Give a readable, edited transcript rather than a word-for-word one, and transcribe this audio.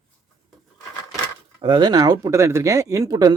அதாவது நான் அவுட்புட்டை தான் எடுத்திருக்கேன். இன்புட் வந்து.